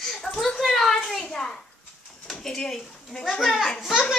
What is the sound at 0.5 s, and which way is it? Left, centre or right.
A child's voice, centre.